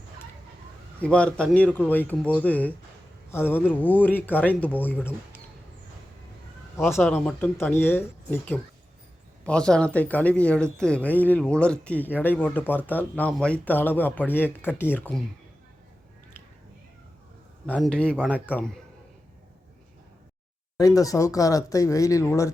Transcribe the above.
இவ்வாறு தண்ணீருக்குள் வைக்கும்போது அது ஊறி கரைந்து போய்விடும். பாசானம் மட்டும் தனியே நிற்கும். பாசானத்தை கழுவி எடுத்து வெயிலில் உலர்த்தி எடை போட்டு பார்த்தால் நாம் வைத்த அளவு அப்படியே கட்டியிருக்கும். நன்றி, வணக்கம். கரைந்த சவுக்காரத்தை வெயிலில் உலர்த்தி.